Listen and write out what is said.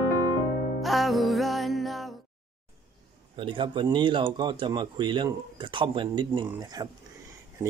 I will run, I will สวัสดีครับวันนี้เราก็จะมาคุยเรื่องกระท่อมกันนิดนึงนะครับ อัน